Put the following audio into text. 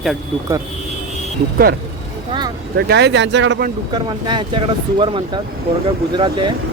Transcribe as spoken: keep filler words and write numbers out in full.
त्या डुक्कर, डुक्कर. तर काय, त्यांच्याकडे पण डुक्कर म्हणतात, यांच्याकडे सुवर म्हणतात. पोरगा गुजराती आहे.